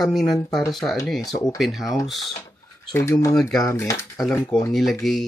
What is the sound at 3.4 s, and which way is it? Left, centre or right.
Speech, left.